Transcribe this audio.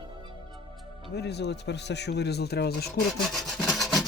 Вирізали, тепер все, що вирізали, треба зашкурити.